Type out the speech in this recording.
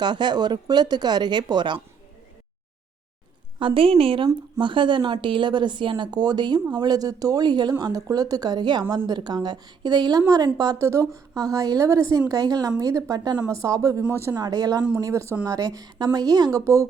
ஒரு குளத்துக்கு அருகே போகிறான். அதே நேரம் மகத நாட்டு இளவரசியான கோதையும் அவளது தோழிகளும் அந்த குளத்துக்கு அருகே அமர்ந்திருக்காங்க. இதை இளமாறன் பார்த்ததும், ஆகா, இளவரசியின் கைகள் நம் மீது பட்ட நம்ம சாப விமோசனம் அடையலான்னு முனிவர் சொன்னாரே, நம்ம ஏன் அங்கே போக